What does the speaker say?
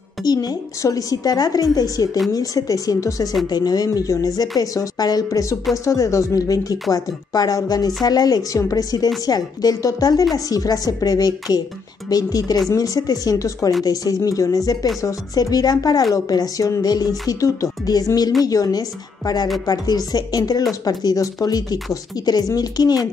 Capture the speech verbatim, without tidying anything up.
I N E solicitará treinta y siete mil setecientos sesenta y nueve millones de pesos para el presupuesto de dos mil veinticuatro para organizar la elección presidencial. Del total de la cifra se prevé que veintitrés mil setecientos cuarenta y seis millones de pesos servirán para la operación del instituto, diez mil millones para repartirse entre los partidos políticos y tres mil quinientos